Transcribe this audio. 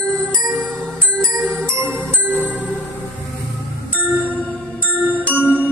(no speech)